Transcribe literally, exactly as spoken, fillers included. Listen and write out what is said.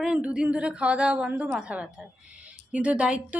দুদিন ধরে খাওয়া দাওয়া বন্ধ, মাথা ব্যথায়, কিন্তু দায়িত্ব।